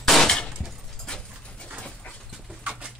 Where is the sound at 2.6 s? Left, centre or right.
Right.